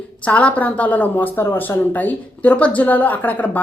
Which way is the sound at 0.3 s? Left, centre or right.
Centre.